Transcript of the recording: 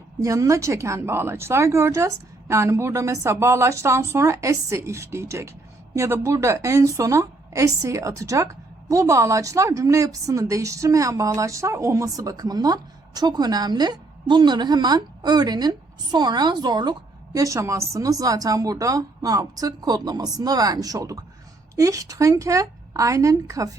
Yanına çeken bağlaçlar göreceğiz. Yani burada mesela bağlaçtan sonra esse ich diyecek. Ya da burada en sona esse'yi atacak. Bu bağlaçlar cümle yapısını değiştirmeyen bağlaçlar olması bakımından çok önemli. Bunları hemen öğrenin. Sonra zorluk yaşamazsınız. Zaten burada ne yaptık? Kodlamasını da vermiş olduk. Ich trinke einen Kaffee.